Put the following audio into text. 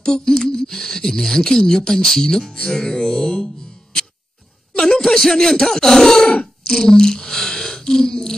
E neanche il mio pancino. Ma non pensi a nient'altro. Allora?